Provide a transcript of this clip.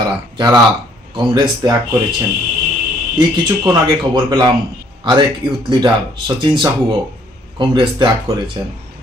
যারা কংগ্রেস ত্যাগ করেছেন। এই কিছুক্ষণ আগে খবর পেলাম আরেক ইউথ লিডার সচিন সাহুও কংগ্রেস ত্যাগ করেছেন।